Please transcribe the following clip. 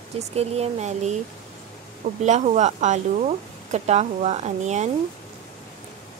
जिसके लिए मैं ली उबला हुआ आलू, कटा हुआ अनियन।